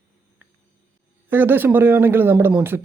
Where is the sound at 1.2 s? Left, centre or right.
Right.